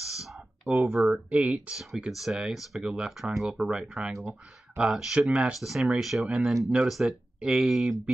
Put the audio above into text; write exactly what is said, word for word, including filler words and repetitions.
over eight, we could say, so if I go left triangle over right triangle, uh, should match the same ratio. And then notice that A B.